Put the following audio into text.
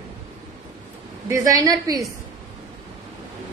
Designer piece.